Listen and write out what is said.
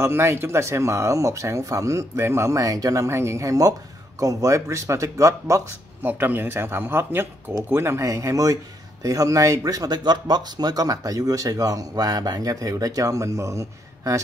Hôm nay chúng ta sẽ mở một sản phẩm để mở màn cho năm 2021 cùng với Prismatic God Box, một trong những sản phẩm hot nhất của cuối năm 2020. Thì hôm nay Prismatic God Box mới có mặt tại Yu-Gi-Oh! Sài Gòn và bạn Gia Thiệu đã cho mình mượn.